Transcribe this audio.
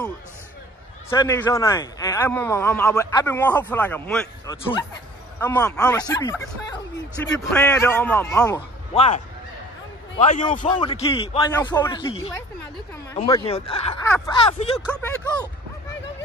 Tell niggas your name. And I'm on my mama. I've been wanting her for like a month or two. I'm my mama. She be playing though on my mama. Why? Why you don't forward the key? Why you don't forward the key? You wasting my liquor on my I'm working on. I for you come back up. Okay, go.